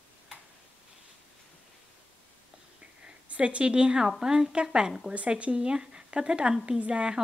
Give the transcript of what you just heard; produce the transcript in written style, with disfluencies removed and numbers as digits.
Seichi đi học á, các bạn của Seichi á, có thích ăn pizza không?